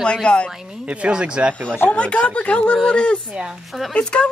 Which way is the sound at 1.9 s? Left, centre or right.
Centre.